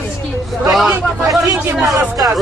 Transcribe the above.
В газете было сказано.